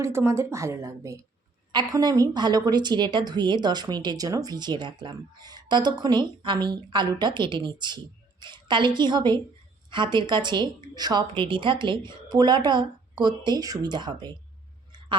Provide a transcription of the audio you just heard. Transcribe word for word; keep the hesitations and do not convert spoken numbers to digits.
তোমাদের ভালো লাগবে। এখন আমি ভালো করে চিড়েটা ধুয়ে দশ মিনিটের জন্য ভিজিয়ে রাখলাম। ততক্ষণে আমি আলুটা কেটে নিচ্ছি। তাহলে কি হবে, হাতের কাছে সব রেডি থাকলে পোলাওটা করতে সুবিধা হবে।